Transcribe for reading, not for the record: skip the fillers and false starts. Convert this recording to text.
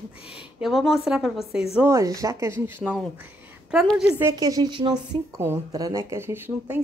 Eu vou mostrar para vocês hoje, já que a gente não... Para não dizer que a gente não se encontra, né? Que a gente não tem